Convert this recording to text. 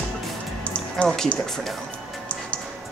I'll keep it for now.